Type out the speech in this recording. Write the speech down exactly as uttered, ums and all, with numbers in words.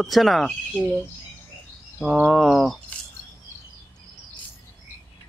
হচ্ছে না? ও।